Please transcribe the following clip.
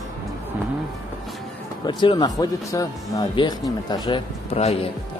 Квартира находится на верхнем этаже проекта.